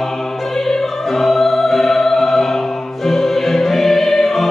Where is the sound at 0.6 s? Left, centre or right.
Centre.